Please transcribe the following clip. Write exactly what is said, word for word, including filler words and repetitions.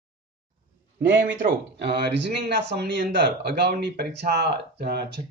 ને મિત્રો, રિઝનિંગના સમની અંદર અગાઉની પરીક્ષા.